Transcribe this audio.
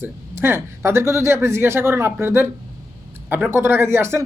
হ্যাঁ, তাদেরকে যদি আপনি জিজ্ঞাসা করেন আপনার কত টাকা দিয়ে আসছেন,